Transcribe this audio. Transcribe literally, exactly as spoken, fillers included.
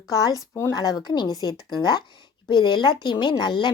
கால் spoon அளவுக்கு நீங்கள் சேர்த்துக்குங்க. இப்போ இது எல்லாத்தையுமே நல்லா